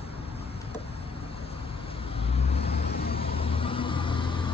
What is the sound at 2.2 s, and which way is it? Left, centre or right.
Vehicle, centre.